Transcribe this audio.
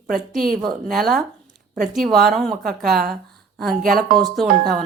ప్రతి నెల ప్రతి వారం ఒక్కొక్క గెల కోస్తూ ఉంటాం.